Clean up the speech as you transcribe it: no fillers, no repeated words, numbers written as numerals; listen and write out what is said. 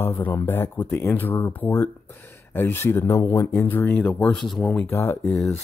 And I'm back with the injury report. As you see, the number one injury, the worstest one we got is